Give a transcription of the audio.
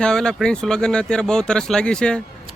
આવેલા પ્રિન્સ વ્લોગરને અત્યારે બહુ તરસ લાગી છે.